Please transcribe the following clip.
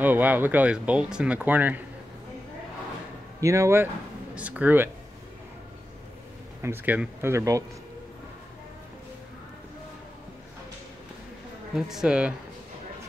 Oh wow, look at all these bolts in the corner. You know what? Screw it. I'm just kidding. Those are bolts. Let's